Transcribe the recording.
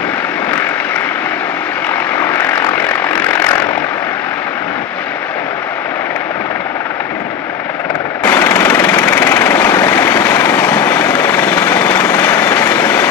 (no speech)